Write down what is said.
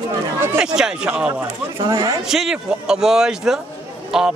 أسۍ کیٛازِ چھِ آواز؟ صرف آواز تہٕ۔